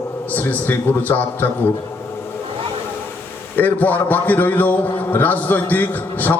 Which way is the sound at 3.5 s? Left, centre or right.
Left.